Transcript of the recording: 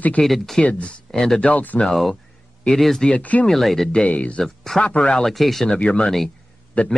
Sophisticated kids and adults know, it is the accumulated days of proper allocation of your money that